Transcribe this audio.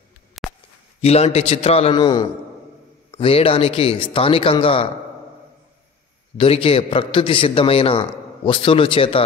ఇలాంటి చిత్రాలను వేయడానికి స్థానికంగా దొరికే ప్రకృతి సిద్ధమైన వస్తువుల చేత.